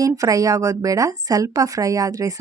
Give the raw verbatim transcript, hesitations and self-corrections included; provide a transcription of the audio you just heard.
ಏನು ಫ್ರೈ ಆಗೋದು ಬೇಡ, ಸ್ವಲ್ಪ ಫ್ರೈ ಆದರೆ.